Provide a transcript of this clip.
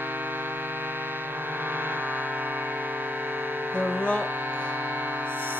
The rock.